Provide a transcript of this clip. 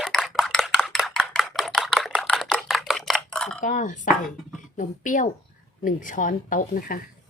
แล้วก็ใส่นมเปรี้ยว1ช้อนโต๊ะนะคะ